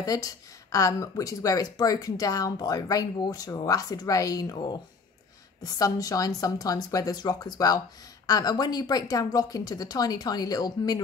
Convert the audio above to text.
Weathered, which is where it's broken down by rainwater or acid rain or the sunshine sometimes weathers rock as well. And when you break down rock into the tiny, tiny little minerals,